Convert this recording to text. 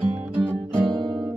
(no speech)